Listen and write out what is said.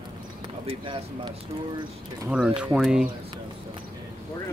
I'll be passing by stores. 120.